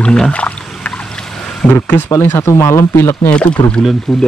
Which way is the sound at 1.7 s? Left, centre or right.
Left.